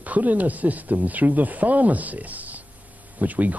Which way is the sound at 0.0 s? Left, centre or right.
Right.